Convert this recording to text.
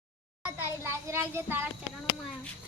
તારી લાજ રાખજે, તારા ચરણોમાં.